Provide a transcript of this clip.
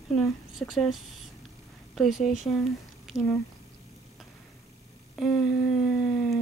You know, success, PlayStation, you know. And.